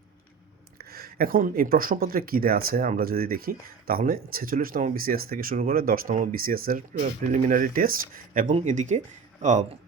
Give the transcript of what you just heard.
এখন এই প্রশ্নপত্রে কী দেওয়া আছে আমরা যদি দেখি, তাহলে 46তম বিসিএস থেকে শুরু করে 10তম বিসিএস এর প্রিলিমিনারি টেস্ট এবং এদিকে